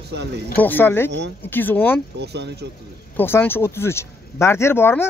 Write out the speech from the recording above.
90lik 210 93 33. 93 33. Barter bormi?